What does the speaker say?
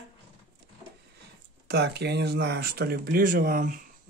Так, я не знаю, что ли ближе вам.